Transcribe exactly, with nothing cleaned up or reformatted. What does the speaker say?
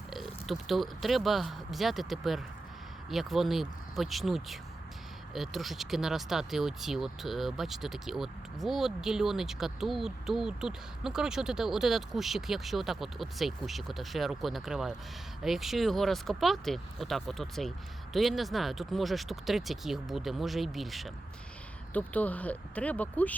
Тобто треба взяти тепер, як вони почнуть е, трошечки наростати оці, от, е, бачите, такі от, вот діляночка, тут, тут, тут. Ну, коротше, от, это, от этот кущик, якщо отак, от, от цей кущик, от, що я рукою накриваю, а якщо його розкопати, отак от оцей, то я не знаю, тут може штук тридцять їх буде, може і більше. Тобто е, треба кущ.